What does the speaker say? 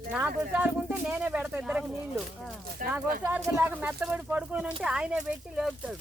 నాకు హుషారుగా ఉంటే నేనే పెడతా ఇద్దరికి నీళ్లు. నాకు హుషారుగా లేక మెత్తబడి పడుకోని అంటే ఆయనే పెట్టి లేపుతాడు.